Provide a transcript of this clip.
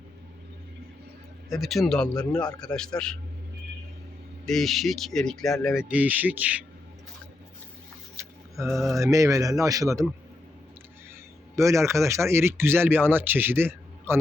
Ve bütün dallarını arkadaşlar değişik eriklerle ve değişik meyvelerle aşıladım. Böyle arkadaşlar, erik güzel bir anaç çeşidi.